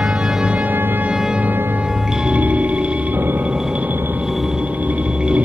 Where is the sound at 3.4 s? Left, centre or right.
Right.